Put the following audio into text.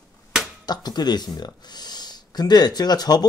딱 붙게 되어 있습니다. 근데 제가